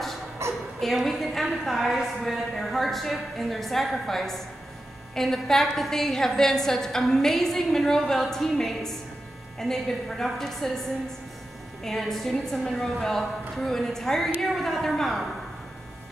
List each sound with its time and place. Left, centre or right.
0.4 s a sound: right
0.7 s a woman's voice: centre
11.8 s a woman's voice: centre